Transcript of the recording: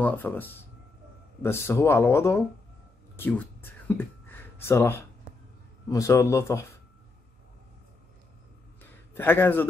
واقفة بس هو على وضعه cute صراحة ما شاء الله تحفة. في حاجة عايز.